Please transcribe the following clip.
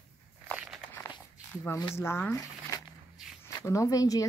E vamos lá. Eu não vendi.